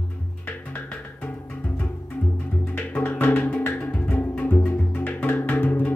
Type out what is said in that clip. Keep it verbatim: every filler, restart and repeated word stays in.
(no speech)